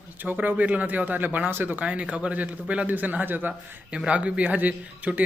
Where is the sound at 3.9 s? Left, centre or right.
Centre.